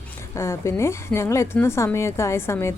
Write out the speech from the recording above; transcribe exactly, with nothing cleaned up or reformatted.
പിന്നെ ഞങ്ങൾ എത്തുന്ന സമയമൊക്കെ ആയ സമയത്ത്.